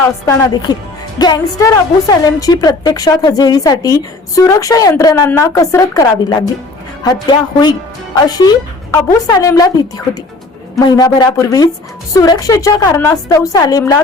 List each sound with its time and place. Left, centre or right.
0.3 s speech: centre
10.8 s speech: centre